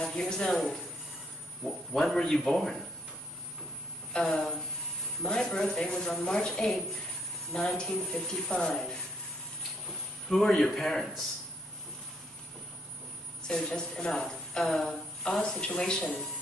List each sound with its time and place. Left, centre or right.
0.0 s speech: centre
1.6 s a woman's voice: centre
4.1 s a woman's voice: centre
10.3 s a man's voice: centre
13.5 s a woman's voice: centre